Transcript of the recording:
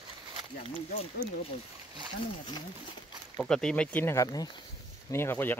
อย่างนู้นย้อนขึ้นเลยผม ฉันหมดไหม ปกติไม่กินนะครับ นี่ครับก็อยาก